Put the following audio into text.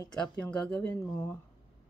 Makeup yung gagawin mo.